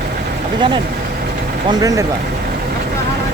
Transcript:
আপনি জানেন কোন ব্র্যান্ডের বাস?